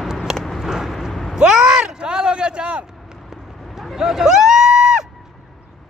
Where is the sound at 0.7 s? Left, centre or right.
Centre.